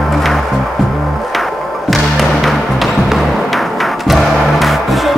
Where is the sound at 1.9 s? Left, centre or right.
Centre.